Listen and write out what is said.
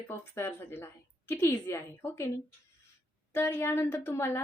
Puff तयार झालेला आहे. किती इझी आहे, हो की नाही? तर यानंतर तुम्हाला.